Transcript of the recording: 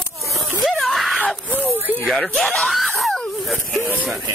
Get off! You got her? Get off! That's not.